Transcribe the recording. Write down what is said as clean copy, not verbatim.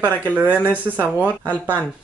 Para que le den ese sabor al pan.